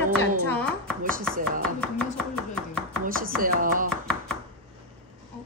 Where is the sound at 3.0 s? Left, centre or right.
Right.